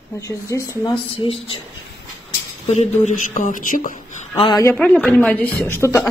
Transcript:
Значит, здесь у нас есть в коридоре шкафчик. А я правильно понимаю, здесь что-то